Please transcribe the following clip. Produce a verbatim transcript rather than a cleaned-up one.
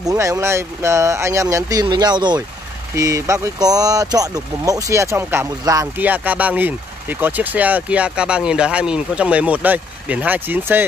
Bốn ngày hôm nay anh em nhắn tin với nhau rồi thì bác ấy có chọn được một mẫu xe trong cả một dàn Kia K ba nghìn. Thì có chiếc xe Kia K ba nghìn đời hai nghìn không trăm mười một đây, biển hai chín C.